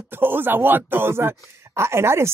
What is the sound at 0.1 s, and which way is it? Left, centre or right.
Speech, right.